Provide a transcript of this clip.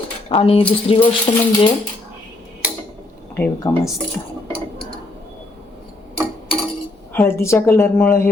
आणि दुसरी गोष्ट म्हणजे हे बघा, मस्त हळदीच्या कलरमुळं हे.